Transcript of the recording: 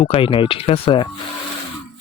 লুকাই নাই, ঠিক আছে।